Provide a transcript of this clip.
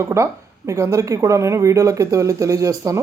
కూడా మీకు అందరికీ కూడా నేను వీడియోలోకి అయితే వెళ్ళి తెలియజేస్తాను.